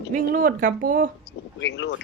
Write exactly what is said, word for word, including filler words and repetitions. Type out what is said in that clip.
วิ่งรูดค่ะปู่ วิ่งรูด